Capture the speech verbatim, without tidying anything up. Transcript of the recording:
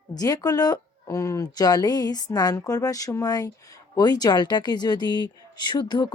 যে কোনো জলেই স্নান করবার সময় ওই জলটাকে যদি শুদ্ধ।